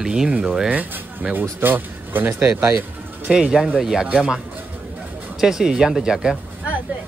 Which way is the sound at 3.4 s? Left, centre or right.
Centre.